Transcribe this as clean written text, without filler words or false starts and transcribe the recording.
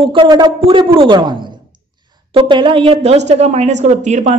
રોકડ વટાવ પૂરેપૂરો ગણવાનો છે. તો પહેલાં અહીંયા 10% માઇનસ કરો, 13.